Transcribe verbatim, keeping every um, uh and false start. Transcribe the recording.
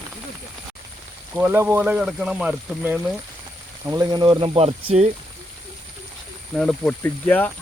കൊല പോലെ കിടക്കണ മരത്തുമേന്ന് നമ്മളിങ്ങനെ ഒരെണ്ണം പറിച്ച് ഇങ്ങനെ പൊട്ടിക്കുക.